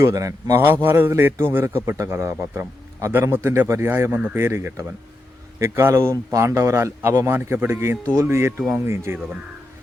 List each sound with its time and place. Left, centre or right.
0.0 s speech: right
0.8 s a man's voice: right